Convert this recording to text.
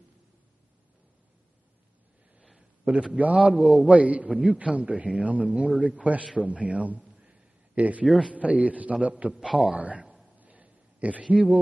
But if God will wait when you come to Him and want a request from Him, if your faith is not up to par, if He will